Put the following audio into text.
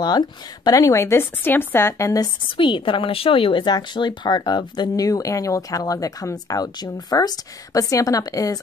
But anyway, this stamp set and this suite that I'm going to show you is actually part of the new annual catalog that comes out June 1st. But Stampin' Up! Is